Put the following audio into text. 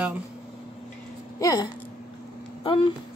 Yeah.